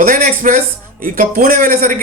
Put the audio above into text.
Udayan express ఇక పూణే వెళ్ళేసరికి.